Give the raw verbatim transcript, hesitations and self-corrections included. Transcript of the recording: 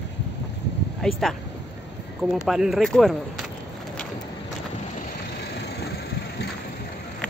Ahí está, como para el recuerdo.